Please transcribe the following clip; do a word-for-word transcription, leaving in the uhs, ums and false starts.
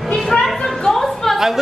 He drives a Ghostbusters. I